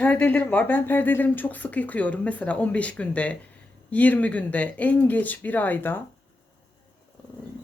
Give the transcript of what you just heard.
Perdelerim var. Ben perdelerimi çok sık yıkıyorum. Mesela 15 günde, 20 günde, en geç bir ayda.